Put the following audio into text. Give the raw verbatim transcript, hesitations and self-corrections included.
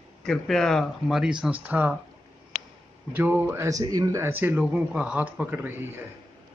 कृपया हमारी संस्था जो ऐसे इन ऐसे लोगों का हाथ पकड़ रही है।